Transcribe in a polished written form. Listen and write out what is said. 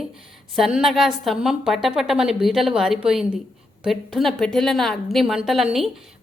సన్నగా స్తంభం పటపటమని బీటలు వారిపోయింది. పెట్టున పెటిలిన అగ్ని మంటలన్నీ.